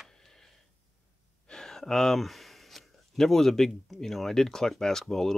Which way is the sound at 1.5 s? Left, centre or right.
Centre.